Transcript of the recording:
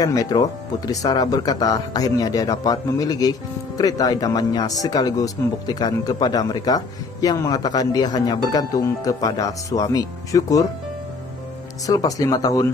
Metro, Puteri Sarah berkata akhirnya dia dapat memiliki kereta idamannya sekaligus membuktikan kepada mereka yang mengatakan dia hanya bergantung kepada suami. Syukur, selepas 5 tahun.